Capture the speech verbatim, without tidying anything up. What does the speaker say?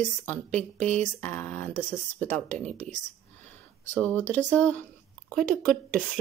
On pink base, and this is without any base. So there is a quite a good difference.